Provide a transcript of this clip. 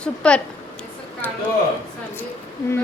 Super.